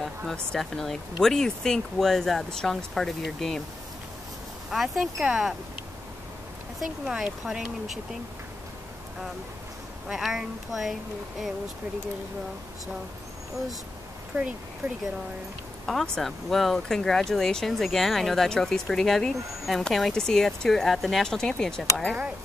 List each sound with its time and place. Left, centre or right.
0.0 s speech: centre
4.6 s speech: centre
6.8 s speech: centre
10.0 s speech: centre
14.3 s speech: centre
14.8 s speech: right
15.9 s speech: centre